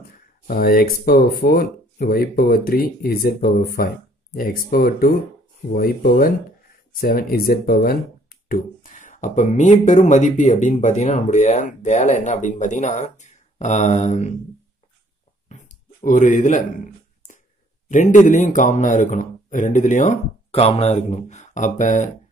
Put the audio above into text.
X power 4 y power 3 z power 5, x power 2 y power 7 z power 2. அப்போ me பெரும் மதிப்பி அப்படின்னு பார்த்தீங்கன்னா நம்முடைய வேலை என்ன அப்படின்னு பார்த்தீங்கன்னா ஒரு இதில் ரெண்டு இதுலேயும் காமனாக இருக்கணும், ரெண்டு இதுலேயும் காமனாக இருக்கணும். அப்போ